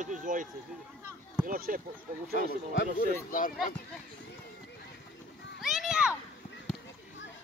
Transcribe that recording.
Između dvojice, između. Miloše, povučemo se malo, Miloše. Linija!